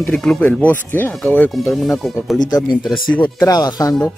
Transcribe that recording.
Country Club El Bosque. Acabo de comprarme una Coca-Colita mientras sigo trabajando.